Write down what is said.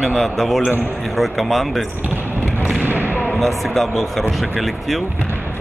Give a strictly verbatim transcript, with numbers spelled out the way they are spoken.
Именно доволен игрой команды. У нас всегда был хороший коллектив.